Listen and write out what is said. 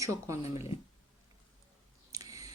Çok önemli.